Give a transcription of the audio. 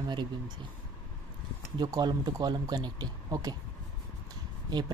Beams है जो column two column connect है। ओके, ये।